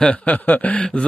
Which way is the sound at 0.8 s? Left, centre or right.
Left.